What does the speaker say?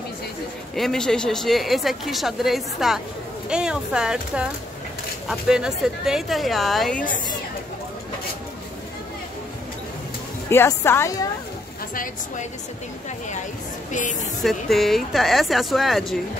MGGG. Esse aqui, xadrez, está em oferta, apenas R$ 70. E a saia? A saia de suede é R$ 70. PMG. 70. Essa é a suede?